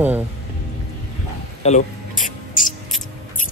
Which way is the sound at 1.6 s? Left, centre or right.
Left.